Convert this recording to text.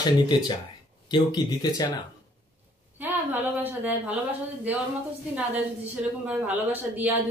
নিতে চায়, কেউ কি দিতে চায় না? হ্যাঁ, ভালোবাসা দেয়। ভালোবাসা যদি দেওয়ার মতো যদি না দেয়, যদি সেরকম ভাবে ভালোবাসা দিয়া।